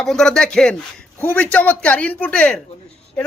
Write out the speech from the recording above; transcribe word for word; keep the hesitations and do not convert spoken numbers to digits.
বন্ধুরা দেখেন, খুবই চমৎকার ইনপুটের।